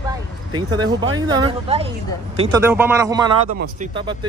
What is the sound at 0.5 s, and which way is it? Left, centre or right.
Speech, centre.